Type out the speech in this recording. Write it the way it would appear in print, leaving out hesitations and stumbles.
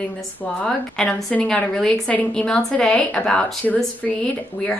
This vlog, and I'm sending out a really exciting email today about Sheila's Freed. We are